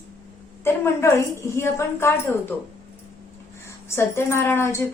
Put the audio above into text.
तर मंडळी, ही आपण का ठेवतो? सत्यनारायणाची.